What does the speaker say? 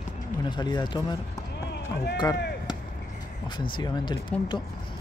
Buena salida de Tomer a buscar ofensivamente el punto.